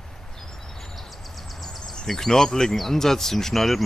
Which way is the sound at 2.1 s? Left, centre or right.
Centre.